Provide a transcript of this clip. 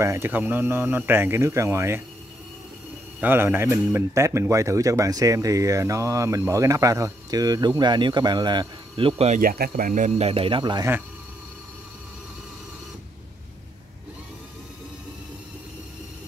Bạn, chứ không nó tràn cái nước ra ngoài. Đó là hồi nãy mình test, mình quay thử cho các bạn xem thì mình mở cái nắp ra thôi, chứ đúng ra nếu các bạn là lúc giặt các bạn nên đậy nắp lại ha.